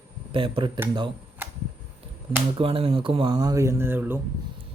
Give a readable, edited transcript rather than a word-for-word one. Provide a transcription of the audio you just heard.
Paper ഇട്ടിട്ടുണ്ടാവും. നിങ്ങൾക്ക് വേണമെങ്കിൽ നിങ്ങൾക്കും വാങ്ങാൻ കഴിയുന്നതേ ഉള്ളൂ.